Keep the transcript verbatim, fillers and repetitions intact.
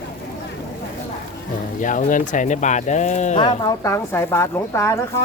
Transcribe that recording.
เอออย่าเอาเงินใส่ในบาตรเด้อ ห้ามเอาตังค์ใส่บาตรหลวงตานะครับ